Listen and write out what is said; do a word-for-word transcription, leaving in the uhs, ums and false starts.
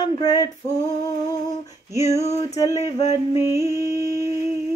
Grateful you delivered me.